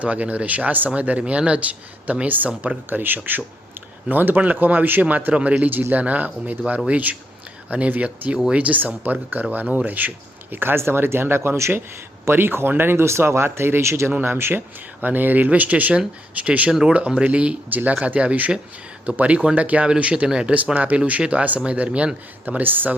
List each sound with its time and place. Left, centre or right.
0.0 s speech: right